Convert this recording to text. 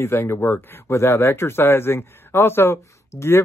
Anything to work without exercising. Also, give